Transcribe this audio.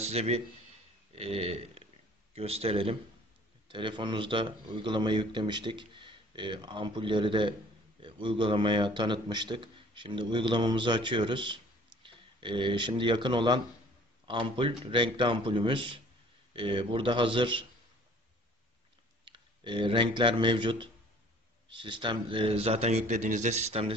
Size bir gösterelim. Telefonunuzda uygulamayı yüklemiştik. Ampulleri de uygulamaya tanıtmıştık. Şimdi uygulamamızı açıyoruz. Şimdi yakın olan ampul renkli ampulümüz. Burada hazır renkler mevcut. Sistem zaten yüklediğinizde sistemde.